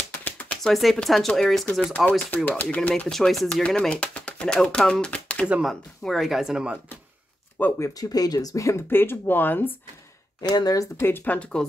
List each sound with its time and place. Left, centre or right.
0.2 s a sound: left
0.7 s speech: centre
2.0 s speech: left
3.1 s speech: centre
3.9 s speech: centre
5.6 s speech: centre
7.6 s speech: left
7.9 s speech: left
8.8 s speech: left
10.4 s speech: left
11.0 s speech: left
11.3 s speech: centre